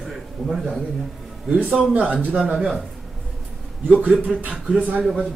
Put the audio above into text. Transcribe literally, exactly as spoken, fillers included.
뭔 말인지 알겠냐? 일사분면 안 지나려면 이거 그래프를 다 그려서 하려고 하지.